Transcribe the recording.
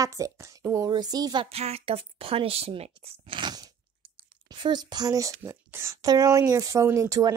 That's it. You will receive a pack of punishments. First punishment, throwing your phone into an